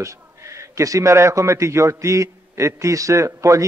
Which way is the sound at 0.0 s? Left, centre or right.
Right.